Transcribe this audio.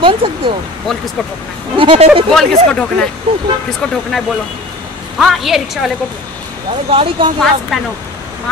बन सकते हो। बोल किसको ठोकना है, बोल किसको ठोकना है, किसको ठोकना है बोलो। हाँ ये रिक्शा वाले को। अरे गाड़ी कहाँ से? मास्क पहनो।